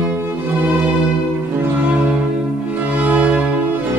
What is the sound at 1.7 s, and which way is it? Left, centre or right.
Music, right.